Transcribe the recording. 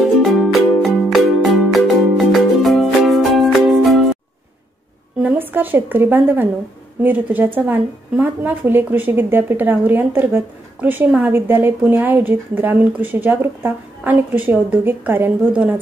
नमस्कार शेतकरी बांधवांनो, मी ऋतुजा चव्हाण, महात्मा फुले कृषी विद्यापीठ राहुरी अंतर्गत कृषी महाविद्यालय पुणे आयोजित ग्रामीण कृषी जागरूकता आणि कृषी औद्योगिक कार्यानुभव.